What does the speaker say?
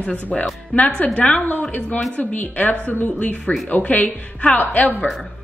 As well. Now, to download is going to be absolutely free, okay? However,